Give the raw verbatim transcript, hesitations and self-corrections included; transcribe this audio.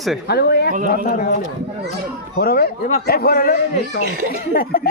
Four হবে, four হলো।